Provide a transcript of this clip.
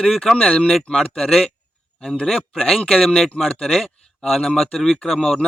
Trivikram eliminate ಮಾಡ್ತಾರೆ. ಅಂದರೆ prank eliminate ಮಾಡ್ತಾರೆ ನಮ್ಮ ತ್ರಿವಿಕ್ರಮ್ ಅವ್ರನ್ನ.